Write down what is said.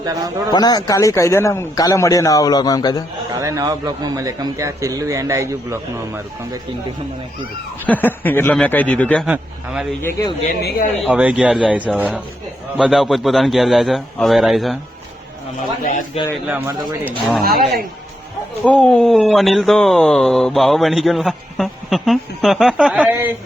પણ કાલે કહી દે ને, કાલે મળીએ નવા બ્લોગમાં એમ કહી દે. કાલે નવા બ્લોકમાં મળે, કેમ કે આ છેલ્લું એન્ડ આવી ગયું બ્લોકનું અમારું, કેમ કે ચિંટુ મને કીધું. એટલે મેં કહી દીધું કે અમારે વિજય કેવું ઘેર નહીં ગયા? હવે ઘેર જાય છે. હવે બધા પોતપોતાના ઘેર જાય છે, હવે રાય છે. અમારું તો આજ ઘર એટલે અમારે તો કોઈ ટેન્શન નહીં. ઓ અનિલ તો બાવો બની ગયો ને.